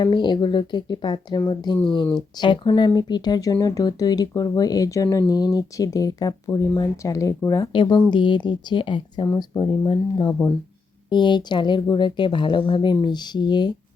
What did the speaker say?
আমি এগুলোকে একটি পাত্রের মধ্যে নিয়ে নিচ্ছি। এখন আমি পিঠার জন্য ডো তৈরি করব। এর জন্য নিয়ে নিচ্ছি 1.5 কাপ পরিমাণ চালের গুঁড়া এবং দিয়ে দিচ্ছি 1 চামচ পরিমাণ লবণ। এই চালের গুঁড়াকে ভালোভাবে মিশিয়ে।